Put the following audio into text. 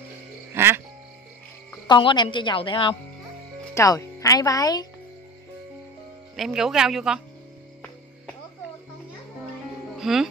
Hả? Con có đem chai dầu theo không? Trời, hay vậy. Đem kiểu rau vô con. Hử?